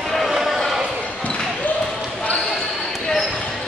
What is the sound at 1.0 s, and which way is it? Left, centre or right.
Basketball bounce, left.